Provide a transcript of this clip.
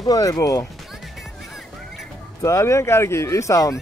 გოგოებო. ძალიან კარგი, ის.